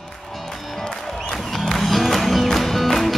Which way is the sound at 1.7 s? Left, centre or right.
Centre.